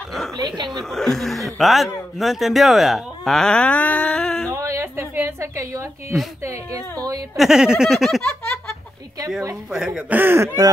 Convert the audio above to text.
Explíquenme porque no entendí. Ah, no entendió, ¿verdad? Ah. No, fíjense que yo aquí estoy. ¿Y qué pues?